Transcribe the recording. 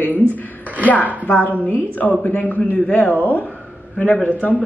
Vind. Ja, waarom niet? Oh, ik bedenk me nu wel. We hebben de tandpasta.